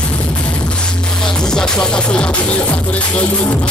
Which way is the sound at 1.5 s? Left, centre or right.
Centre.